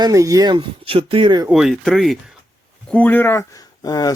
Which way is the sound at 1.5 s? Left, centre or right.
Centre.